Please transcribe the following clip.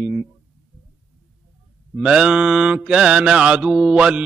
مَن كَانَ عَدُوًّا.